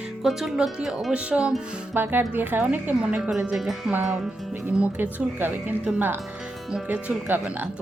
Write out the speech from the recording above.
কচুর লতি অবশ্য বাগার দিয়ে খায়, অনেকে মনে করে যে মা মুখে চুলকাবে, কিন্তু না, মুখে চুলকাবে না। তো।